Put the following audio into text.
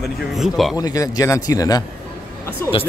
Super. Ohne Gelatine, ne? Ach so, das